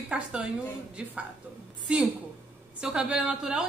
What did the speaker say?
Castanho, de fato. 5. Seu cabelo é natural ou